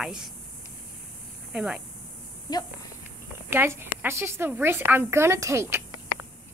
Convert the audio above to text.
Guys, I'm like, nope. Guys, that's just the risk I'm gonna take.